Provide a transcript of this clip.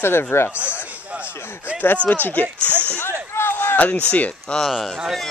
Set of refs. That's what you get. I didn't see it.